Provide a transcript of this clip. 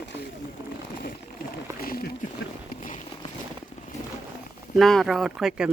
หน้าร้อนค่อยจะ